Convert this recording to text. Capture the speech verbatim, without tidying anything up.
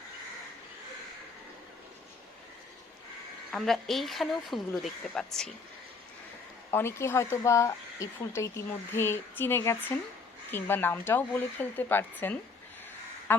আমরা এইখানেও ফুলগুলো দেখতে পাচ্ছি। অনেকে হয়তোবা এই ফুলটা ইতিমধ্যে চিনে গেছেন কিংবা নামটাও বলে ফেলতে পারছেন।